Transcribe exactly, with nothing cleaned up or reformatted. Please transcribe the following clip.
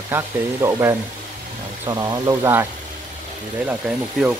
Các cái độ bền cho nó lâu dài. Thì đấy là cái mục tiêu.